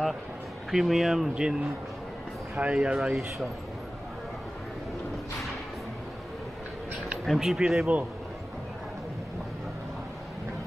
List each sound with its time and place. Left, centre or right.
0.7 s speech: centre
1.3 s speech: centre
7.2 s speech: centre